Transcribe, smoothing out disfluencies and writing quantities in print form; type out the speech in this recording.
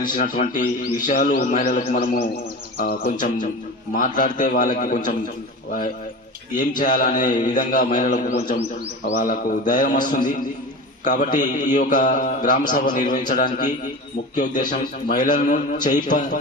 తెలిసినటువంటి విషయాలు మహిళలకు మనము కొంచెం మాట్లాడితే వాళ్ళకి కొంచెం ఏం చేయాలనే విధంగా మహిళలకు కొంచెం వాళ్ళకు ధైర్యం వస్తుంది. కాబట్టి ఈ యొక్క గ్రామ సభ నిర్వహించడానికి ముఖ్య ఉద్దేశం మహిళలను.